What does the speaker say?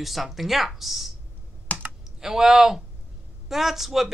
Something else. And well, that's what